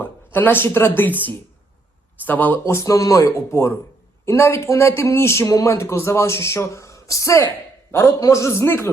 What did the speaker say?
Та наші традиції ставали основною опорою. І навіть у найтемніші моменти, коли здавалося, що все, народ може зникнути.